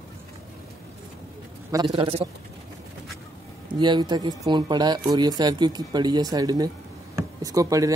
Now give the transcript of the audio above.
ये अभी तक एक फ़ोन पड़ा है और ये फेविक्विक की पड़ी है साइड में, इसको पड़े।